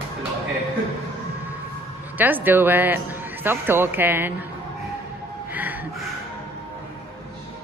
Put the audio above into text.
Just do it. Stop talking.